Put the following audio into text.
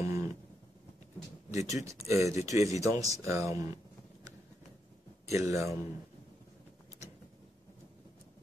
De toute évidence, il.